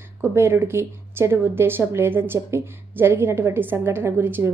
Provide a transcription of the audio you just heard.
కుబేరుడికి చెడు ఉద్దేశం లేదని చెప్పి జరిగినటువంటి సంఘటన గురించి.